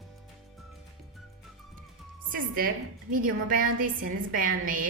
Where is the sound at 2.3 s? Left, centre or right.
Right.